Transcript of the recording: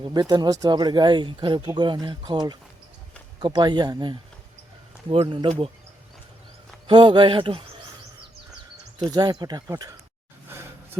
બે ત્રણ વસ્તુ આપણે ગાય ઘરે પુગાડવાને, ખોળ, કપાઈયા ને ગોળનો ડબ્બો. હો ગાય હાટું તો જાય ફટાફટ.